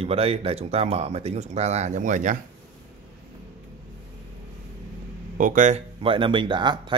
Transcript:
Vào đây để chúng ta mở máy tính của chúng ta ra nhé mọi người nhé. Ok, vậy là mình đã thay.